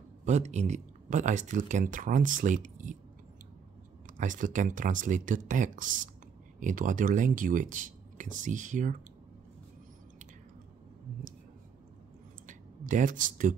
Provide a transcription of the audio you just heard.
But I still can translate it. I still can translate the text into other language. You can see here. That's the